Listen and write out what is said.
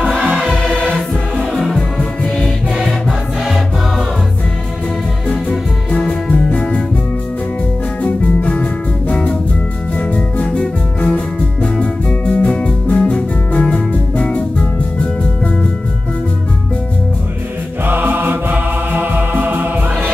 Yesu.